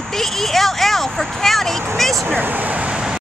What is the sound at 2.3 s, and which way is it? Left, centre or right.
Speech, right.